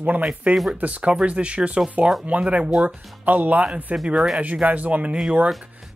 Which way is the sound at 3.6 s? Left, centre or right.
Right.